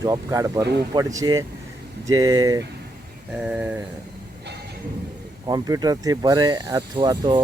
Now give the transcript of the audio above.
Job card ભરવું પડશે, જે કોમ્પ્યુટરથી ભરે અથવા તો.